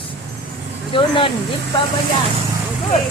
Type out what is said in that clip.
Junon, Limpa Bayan.